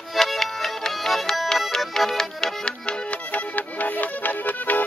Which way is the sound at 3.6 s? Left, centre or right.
Left.